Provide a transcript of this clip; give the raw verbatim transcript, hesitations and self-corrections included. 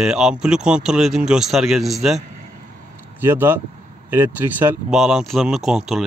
E, ampulü kontrol edin göstergenizde ya da elektriksel bağlantılarını kontrol edin.